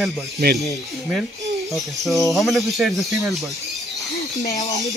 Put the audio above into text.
Male bird? Male. Male? Okay, so how many of you say it's a female bird? Male only.